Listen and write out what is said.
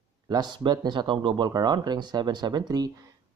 Last bet ni sa atong double karon, kaning 773.